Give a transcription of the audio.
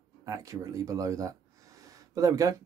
accurately below that. But there we go.